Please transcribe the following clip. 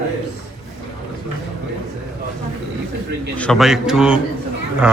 সবাই একটু।